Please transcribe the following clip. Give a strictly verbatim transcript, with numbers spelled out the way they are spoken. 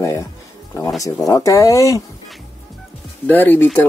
Ya, warna silver. Oke. Dari detail.